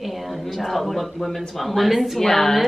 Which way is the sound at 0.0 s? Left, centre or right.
Centre.